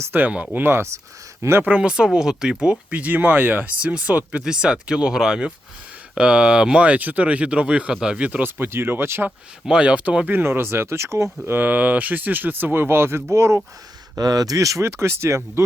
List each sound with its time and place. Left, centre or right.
0.1 s speech: right
0.5 s speech: right
1.4 s speech: right
1.6 s speech: centre
8.3 s speech: right
9.6 s speech: centre
10.4 s speech: right
11.5 s speech: right
14.2 s speech: right